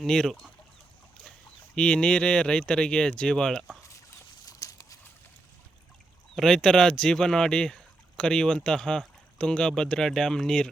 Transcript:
ನೀರು. ಈ ನೀರೇ ರೈತರಿಗೆ ಜೀವಾಳ. ರೈತರ ಜೀವನಾಡಿ ಕರೆಯುವಂತಹ ತುಂಗಭದ್ರಾ ಡ್ಯಾಮ್ ನೀರು.